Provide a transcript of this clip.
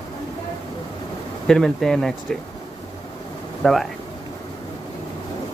फिर मिलते हैं next day. Bye bye.